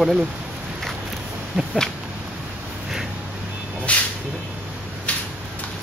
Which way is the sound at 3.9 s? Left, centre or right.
Left.